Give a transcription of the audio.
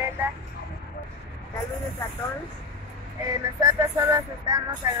Saludos a todos. Nosotros solo estamos.